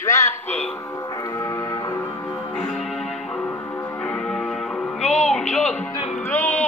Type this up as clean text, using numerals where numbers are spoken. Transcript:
Drafted. No, Justin, no!